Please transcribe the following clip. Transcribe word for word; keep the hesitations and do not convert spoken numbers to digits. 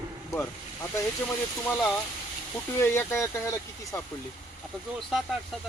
बर, आता ह्याच्यामध्ये तुम्हाला फुटवे एका एका ह्याला किती सापडले? आता जवळ सात आठ सात.